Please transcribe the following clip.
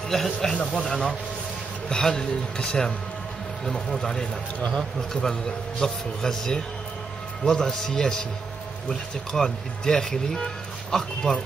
إحنا بوضعنا بحال الانقسام اللي مفروض علينا من قبل ضفة وغزة، الوضع السياسي والاحتقان الداخلي أكبر.